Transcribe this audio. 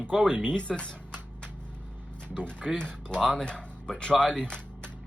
Думковий місяць. Думки, плани, печалі.